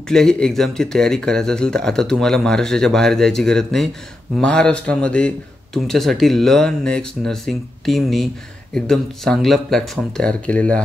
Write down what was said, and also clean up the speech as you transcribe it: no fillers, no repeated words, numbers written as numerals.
कुठल्याही एक्झामची तयारी करायचं असेल तर आता तुम्हाला महाराष्ट्राच्या बाहेर जायची गरज नाही. महाराष्ट्रामध्ये तुमच्यासाठी learn next nursing टीमनी एकदम चांगला प्लॅटफॉर्म तयार केलेला आहे.